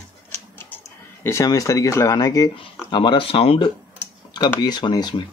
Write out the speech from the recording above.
इसे हमें इस तरीके से लगाना है कि हमारा साउंड का बेस बने इसमें।